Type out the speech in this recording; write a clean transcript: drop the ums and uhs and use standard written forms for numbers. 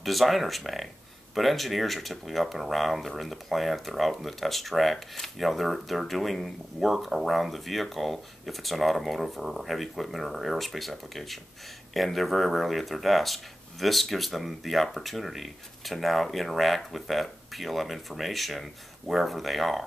Designers may, but engineers are typically up and around. They're in the plant, they're out in the test track. You know, they're doing work around the vehicle if it's an automotive or heavy equipment or aerospace application, and they're very rarely at their desk. This gives them the opportunity to now interact with that PLM information wherever they are.